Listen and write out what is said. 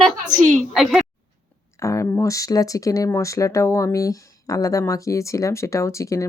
আর মশলা, চিকেনের মশলাটাও আমি আলাদা মাখিয়েছিলাম, সেটাও চিকেনের।